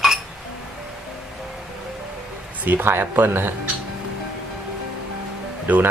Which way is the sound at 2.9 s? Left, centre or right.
Right.